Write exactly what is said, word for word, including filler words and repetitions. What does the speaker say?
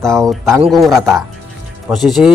Atau tanggung rata. Posisi.